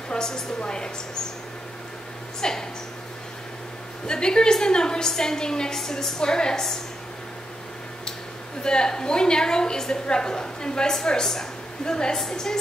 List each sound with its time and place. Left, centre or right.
0.1 s a woman's voice: centre
2.4 s a woman's voice: centre
4.1 s a woman's voice: centre
8.6 s a woman's voice: centre